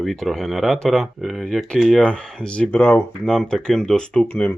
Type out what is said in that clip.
Вітрогенератора, який я зібрав нам таким доступним.